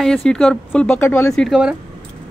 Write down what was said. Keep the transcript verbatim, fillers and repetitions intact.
ये seat cover full bucket वाले seat cover है।